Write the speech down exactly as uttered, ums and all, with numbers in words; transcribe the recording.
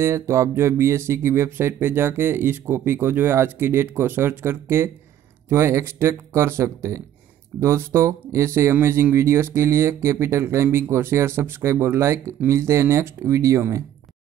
तो आप जो है B S E की वेबसाइट पे जाके इस कॉपी को जो है आज की डेट को सर्च करके जो है एक्सट्रैक्ट कर सकते हैं। दोस्तों, ऐसे अमेजिंग वीडियोस के लिए कैपिटल क्लाइंबिंग को शेयर, सब्सक्राइब और लाइक। मिलते हैं नेक्स्ट वीडियो में।